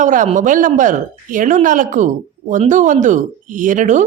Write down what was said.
ಅವರ mobile number 74112.